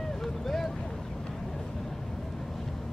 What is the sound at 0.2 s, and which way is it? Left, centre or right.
Boat, centre.